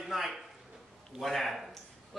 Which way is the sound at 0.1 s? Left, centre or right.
Centre.